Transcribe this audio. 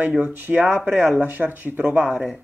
Meglio, ci apre a lasciarci trovare.